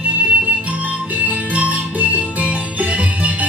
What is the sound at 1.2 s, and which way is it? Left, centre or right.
Music, right.